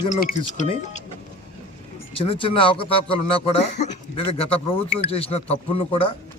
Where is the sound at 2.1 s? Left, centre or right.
Centre.